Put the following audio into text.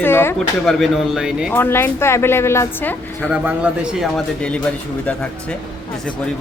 Knock করতে পারবেন অনলাইনে। অনলাইন তো অ্যাভেলেবেল আছে। সারা বাংলাদেশেই আমাদের ডেলিভারি সুবিধা থাকছে এসে।